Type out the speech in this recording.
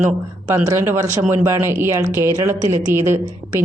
12 വർഷം മുൻപാണ് ഇയാൾ കേരളത്തിലെത്തിയത്.